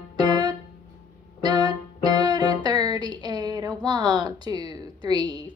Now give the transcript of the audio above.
38, 1, 2, 3,